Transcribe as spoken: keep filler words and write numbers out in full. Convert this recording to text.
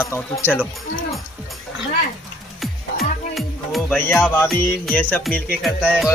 हूँ, तो चलो। तो भैया भाभी ये सब मिलके करता है।